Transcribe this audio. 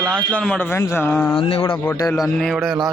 లాస్ట్లో అనమాట ఫ్రెండ్స్, అన్నీ కూడా పొట్టేళ్ళు అన్నీ కూడా.